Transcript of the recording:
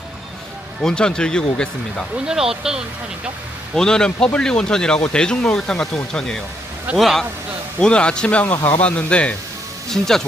온천 즐기고 오겠습니다. 오늘은 어떤 온천이죠? 오늘은 public 온천이라고 대중목욕탕 같은 온천이에요. 아침에 갔어요. 오늘 아침에 한번 가봤는데 진짜 좋아.